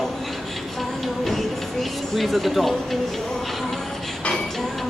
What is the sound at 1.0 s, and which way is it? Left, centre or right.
Music, centre.